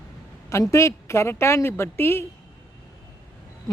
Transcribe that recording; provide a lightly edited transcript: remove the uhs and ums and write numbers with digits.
అంటే కెరటాన్ని బట్టి.